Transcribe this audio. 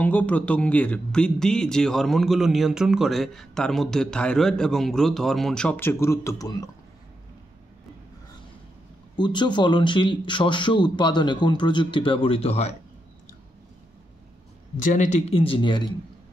অঙ্গ প্রত্যঙ্গের বৃদ্ধি যে হরমোনগুলো নিয়ন্ত্রণ করে তার মধ্যে থাইরয়েড এবং গ্রোথ হরমোন সবচেয়ে গুরুত্বপূর্ণ। উচ্চ ফলনশীল শস্য উৎপাদনে কোন প্রযুক্তি ব্যবহৃত হয়? Genetic engineering.